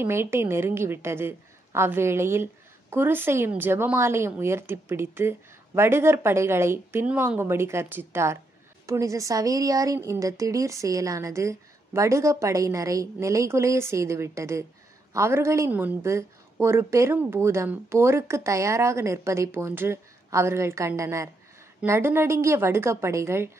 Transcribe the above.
மேட்டை நெருங்கிவிட்டது. அவ்வேளையில் குருசையும் ஜெபமாலையும் உயர்த்தி பிடித்து வடுகர் படைகளை பின்வாங்கும்படி கர்ஜித்தார். புனித சவேரியாரின் இந்த திடீர் செயலானது வடுக படையினரை நிலைகுலைய செய்துவிட்டது. அவர்களின் முன்பு ஒரு பெரும் பூதம் போருக்கு தயாராக நிற்பதை போன்று அவர்கள் கண்டனர். நடுநடுங்கிய வடுகப்படைகள்.